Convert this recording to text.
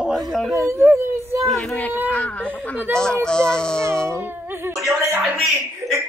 اليوم يا حلوين.